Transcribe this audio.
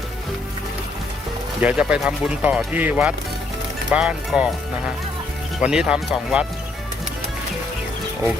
เดี๋ยวจะไปทำบุญต่อที่วัด บ้านเกาะนะฮะ วันนี้ทำสองวัด โอ